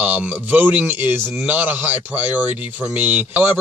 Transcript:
Voting is not a high priority for me. However,